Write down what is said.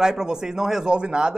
Para vocês não resolve nada.